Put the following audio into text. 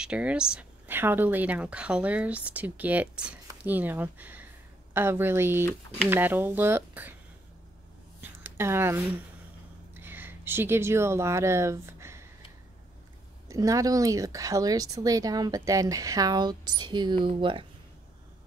How to lay down colors to get, you know, a really metal look. She gives you a lot of not only the colors to lay down, but then how to